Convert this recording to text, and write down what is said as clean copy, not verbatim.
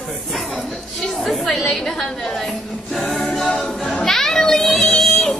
She's just like laying down there like, Natalie!